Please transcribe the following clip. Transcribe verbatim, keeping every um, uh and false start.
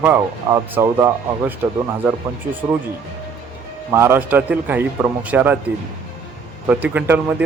भाव आज चौदा ऑगस्ट दोन हजार पंचवीस रोजी महाराष्ट्रातील काही प्रमुख शहरातील प्रति क्विंटलमध्ये.